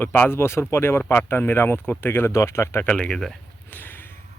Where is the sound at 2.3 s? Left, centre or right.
Left.